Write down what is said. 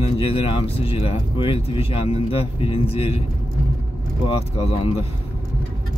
Gedir əmisi gilə. Bu il TV kəndində birinci yeri bu at qazandı.